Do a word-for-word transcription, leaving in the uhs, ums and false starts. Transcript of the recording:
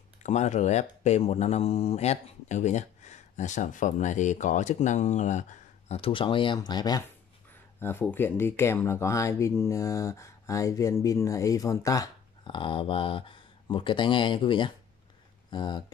Có mã R F P một năm năm S nha quý vị nhé. À, sản phẩm này thì có chức năng là à, thu sóng a em và ép em. À, phụ kiện đi kèm là có hai pin, hai viên pin Evolta à, và một cái tai nghe nha quý vị nhé. À,